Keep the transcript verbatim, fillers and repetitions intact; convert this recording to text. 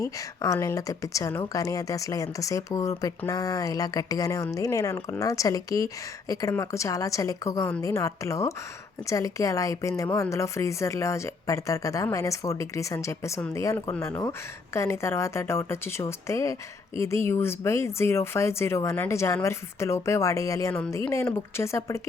ఆన్లైన్లో తెప్పించాను. కానీ అది అసలు ఎంతసేపు పెట్టినా ఇలా గట్టిగానే ఉంది. నేను అనుకున్న చలికి, ఇక్కడ మాకు చాలా చలి ఎక్కువగా ఉంది నార్త్లో, చలికి అలా అయిపోయిందేమో, అందులో ఫ్రీజర్లో పెడతారు కదా, minus four degrees అని చెప్పేసి ఉంది అనుకున్నాను. కానీ తర్వాత డౌట్ వచ్చి చూస్తే ఇది use by zero five zero one, అంటే జనవరి ఫిఫ్త్ లోపే వాడేయాలి అని ఉంది. నేను బుక్ చేసేప్పటికి.